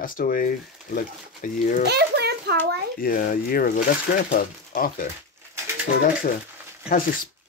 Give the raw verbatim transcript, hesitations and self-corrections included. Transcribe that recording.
Passed away like a year. And Grandpa, right? Yeah, a year ago. That's Grandpa Arthur. So that's a has a.